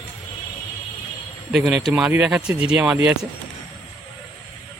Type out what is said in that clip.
দেখুন একটি মাদি দেখাচ্ছে, জিরিয়া মাদি আছে।